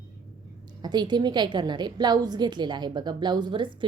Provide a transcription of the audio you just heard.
आता इथे मी काय करणार आहे, ब्लाऊज घेतलेला आहे बघा, ब्लाऊजवरच.